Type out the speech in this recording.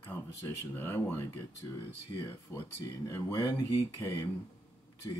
Conversation that I want to get to is here, 14. And when he came to